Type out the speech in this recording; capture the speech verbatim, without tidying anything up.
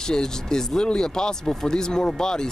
Is, is literally impossible for these mortal bodies.